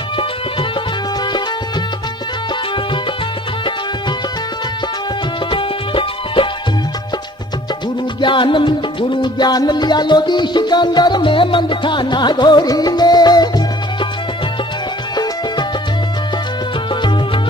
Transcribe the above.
गुरु ज्ञान लिया लोधी सिकंदर में मंद खाना गोरी ने।